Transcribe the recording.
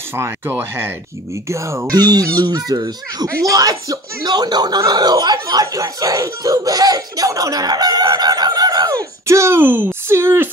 Fine, go ahead. Here we go. The losers. What? No, no, no, no, no. I thought you were saying 2 minutes. No, no, no, no, no, no, no, no, no, no. Dude, seriously?